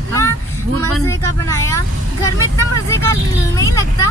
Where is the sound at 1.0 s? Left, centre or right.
Centre.